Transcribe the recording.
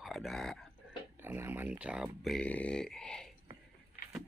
Ada tanaman cabe.